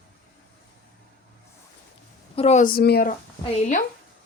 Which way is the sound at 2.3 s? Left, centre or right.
Left.